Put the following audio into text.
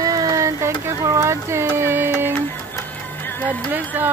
Thank you for watching. God bless all.